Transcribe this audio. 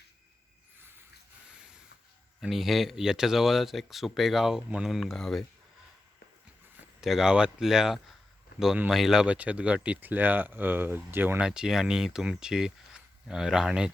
आणि हे याच्याजवळच एक सुपेगाव म्हणून गाव आहे. त्या गावातल्या दोन महिला बचत गट इथल्या जेवणाची आणि तुमची राहण्याची.